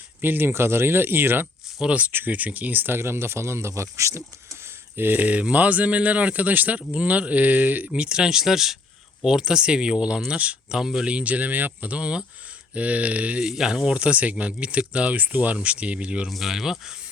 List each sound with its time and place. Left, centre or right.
0.2 s speech: right
1.8 s speech: right
4.9 s speech: right
8.0 s speech: centre
10.8 s speech: centre
13.4 s speech: centre
16.3 s speech: centre